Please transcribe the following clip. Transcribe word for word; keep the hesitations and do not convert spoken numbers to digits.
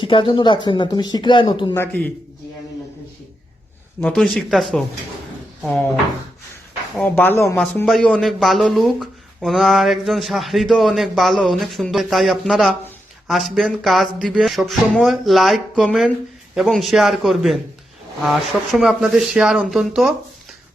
শিকার জন্য রাখছেন না, তুমি শিখরায় নতুন নাকি? জি, আমি নতুন শিখ। নতুন শিখতাছো? ও ও ভালো। মাসুম ভাইও অনেক ভালো লোক, ওনার একজন শাহরিদও অনেক ভালো, অনেক সুন্দর। তাই আপনারা আসবেন, কাজ দিবেন, সবসময় লাইক, কমেন্ট এবং শেয়ার করবেন। আর সবসময় আপনাদের শেয়ার অত্যন্ত।